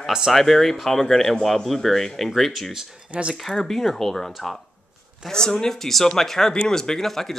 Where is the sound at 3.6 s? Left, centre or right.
Centre.